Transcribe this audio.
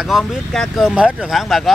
Con biết cá cơm hết rồi phải không bà con?